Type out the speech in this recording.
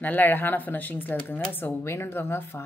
நல்ல அழகான ஃபினிஷிங்ஸில் இருக்குங்க. ஸோ வேணுன்றவங்க.